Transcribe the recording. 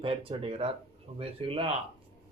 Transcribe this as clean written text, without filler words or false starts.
பயிற்சி அடைகிறார். ஸோ பேசிக்கலாக.